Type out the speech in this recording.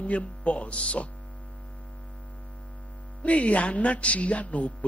Onye mba ọzọ n'ihi anachi ya n'obodo.